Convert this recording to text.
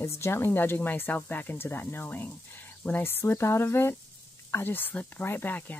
Is gently nudging myself back into that knowing. When I slip out of it, I just slip right back in.